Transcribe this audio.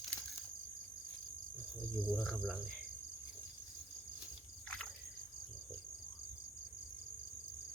อยู่แล้วครับหลังนี่